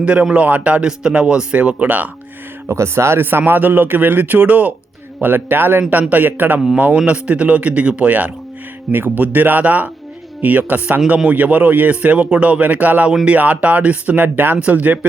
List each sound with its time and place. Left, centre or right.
0.0 s a man's voice: centre
2.6 s a man's voice: right